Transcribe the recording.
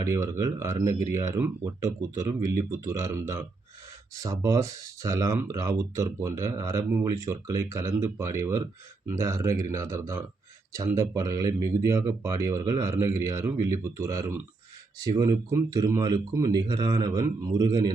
பாடியவர்கள் அருணகிரியாரும் ஒட்டக்கூத்தரும் வில்லிபுத்தூராரும் தான். சபாஸ், சலாம், ராவுத்தர் போன்ற அரபு மொழி சொற்களை கலந்து பாடியவர் இந்த அருணகிரிநாதர் தான். சந்த பாடல்களை மிகுதியாக பாடியவர்கள் அருணகிரியாரும் வில்லிபுத்தூராரும். சிவனுக்கும் திருமாலுக்கும் நிகரானவன் முருகன்.